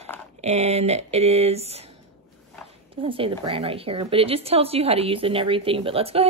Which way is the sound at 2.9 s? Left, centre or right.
Centre.